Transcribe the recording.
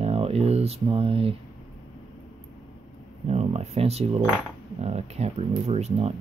Now is my, no, my fancy little cap remover is not